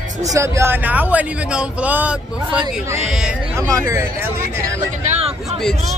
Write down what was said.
What's up, y'all? Now, I wasn't even gonna vlog, but fuck it, man. I'm out here at Alley in the Alley. This bitch.